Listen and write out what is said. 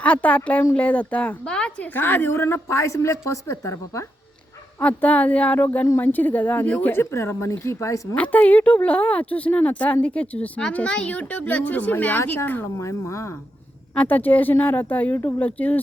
అత్త, అట్లా ఏం లేదత్త. బాగా చేస్తుంది. కాదు, ఎవరన్నా పాయసం లేక పసుపు ఎత్తారా పాప? అత్త, అది ఆరోగ్యానికి మంచిది కదా, అందుకే. ఎవరు చెప్పినారమ్మా నీకు ఈ పాయసము? అత్త, యూట్యూబ్లో చూసినాను అత్త, అందుకే చూసిన. అమ్మ, యూట్యూబ్ లో చూసి ఎవరమ్మా? యా ఛానల్ అమ్మా అమ్మ? అత్త, చేసినారు అత్త, యూట్యూబ్లో చూసి.